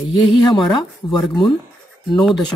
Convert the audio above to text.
यही हमारा वर्गमूल 9.